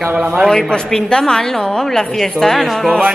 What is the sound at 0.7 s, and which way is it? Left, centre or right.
A woman's voice, centre.